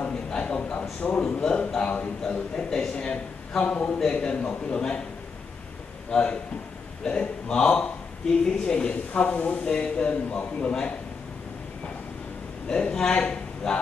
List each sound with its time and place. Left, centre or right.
0.1 s a sound: centre
1.4 s a man's voice: centre
6.0 s a man's voice: centre
12.6 s speech: centre